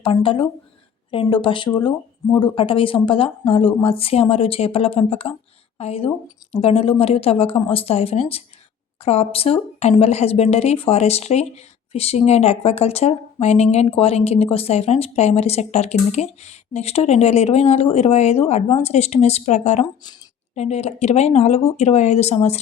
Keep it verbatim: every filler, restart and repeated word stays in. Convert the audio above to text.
పంటలు, రెండు పశువులు, మూడు అటవీ సంపద, నాలుగు మత్స్య మరియు చేపల పెంపకం, ఐదు గనులు మరియు తవ్వకం వస్తాయి friends. Crops, animal husbandry, forestry, fishing and aquaculture, mining and quarrying కిందకి వస్తాయి friends, primary sector కిందకి. నెక్స్ట్ రెండు వేల ఇరవై నాలుగు ఇరవై ఐదు అడ్వాన్స్డ్ ఎస్టిమేట్స్ ప్రకారం రెండు వేల ఇరవై నాలుగు ఇరవై ఐదు సంవత్సరం.